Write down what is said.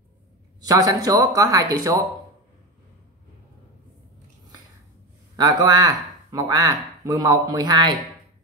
So sánh số có hai chữ số. Câu A, 1A, 11, 12.